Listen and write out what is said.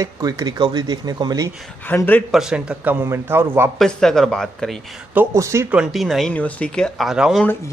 Quick recovery देखने को मिली, 100% तक का मूवमेंट था। और वापस से अगर बात करें तो उसी 29 USD के अराउंड।